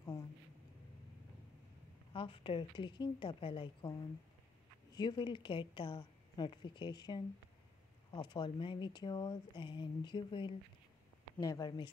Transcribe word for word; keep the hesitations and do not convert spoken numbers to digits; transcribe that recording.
Icon. After clicking the bell icon, you will get the notification of all my videos and you will never miss.